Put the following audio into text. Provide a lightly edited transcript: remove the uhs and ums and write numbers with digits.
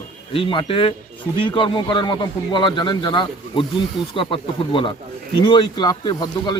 এই মাঠে সুধীর কর্মকারের মতন ফুটবলার জানেন, যারা অর্জুন পুরস্কার প্রাপ্ত ফুটবলার, তিনিও এই ক্লাবকে ভদ্রকালী।